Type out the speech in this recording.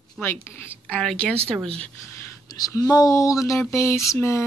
Like, I guess there's mold in their basement.